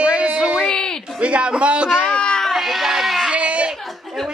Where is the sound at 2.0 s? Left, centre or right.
Left.